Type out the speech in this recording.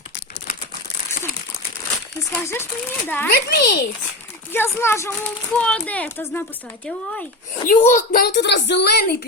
Що? Ти скажеш мені, да? Ведмідь! Я знала, що він буде. То знав поставити лайк. Його на этот раз зелений.